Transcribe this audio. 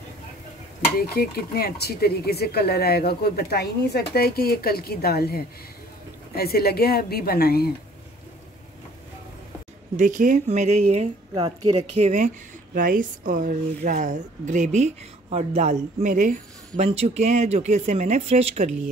देखिए कितने अच्छी तरीके से कलर आएगा, कोई बता ही नहीं सकता है कि ये कल की दाल है, ऐसे लगे हैं अभी बनाए हैं। देखिए मेरे ये रात के रखे हुए राइस और ग्रेवी और दाल मेरे बन चुके हैं, जो कि इसे मैंने फ्रेश कर लिए।